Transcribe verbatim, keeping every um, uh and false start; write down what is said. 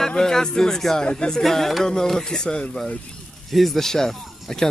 Happy This guy, this guy, I don't know what to say, but he's the chef. I can't.